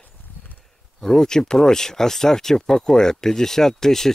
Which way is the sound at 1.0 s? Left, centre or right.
Centre.